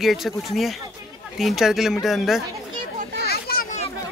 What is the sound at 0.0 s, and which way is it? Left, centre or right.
Speech, centre.